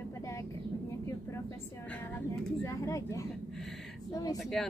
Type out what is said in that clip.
Vypadá jak od nějakého profesionála v nějaký zahradě. No, tak já.